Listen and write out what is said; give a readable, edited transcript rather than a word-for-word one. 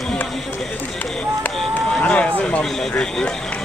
Nie, my mamy najwyżej.